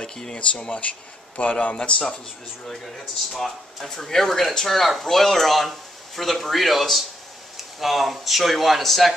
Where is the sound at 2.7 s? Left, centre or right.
Centre.